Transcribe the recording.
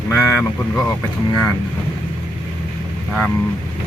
มาบางคนก็ออกไปทำงานนะครับ ตาม